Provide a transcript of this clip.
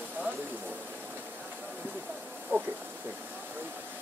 A little more. Okay, thank you.